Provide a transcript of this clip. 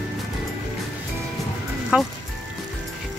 Хьал.